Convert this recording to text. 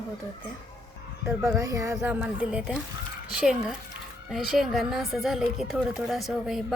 होत होत्या. तर बघा, ह्या आज आम्हाला दिल्या त्या शेंगा. आणि शेंगांना असं झालं की थोडं थोडं असं बघा हे.